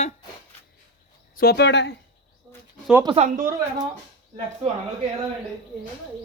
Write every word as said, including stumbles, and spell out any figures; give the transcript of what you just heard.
Soap എവിടെ? Soap santoor വേണോ, lux വേണോ? നിങ്ങൾക്ക് ഏതാ വേണ്ടത്?